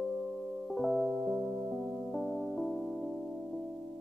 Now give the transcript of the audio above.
(no speech)